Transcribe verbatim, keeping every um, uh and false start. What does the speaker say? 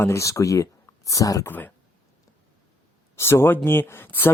Євангельської церкви. Сьогодні ця